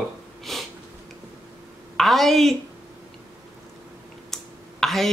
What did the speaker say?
I